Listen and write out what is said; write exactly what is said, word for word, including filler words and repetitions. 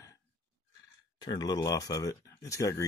Turned a little off of it. It's got grease.